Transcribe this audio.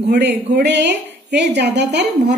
घोड़े। घोड़े ये ज्यादातर।